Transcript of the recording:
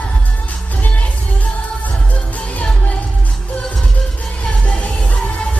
하면 할수록 자꾸 끌려 왜 자꾸 자꾸 끌려 baby.